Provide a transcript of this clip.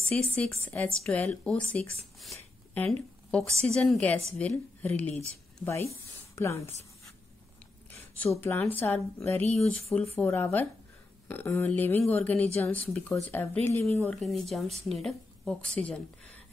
C6H12O6 and oxygen gas will release by plants. So plants are very useful for our living organisms because every living organisms need oxygen.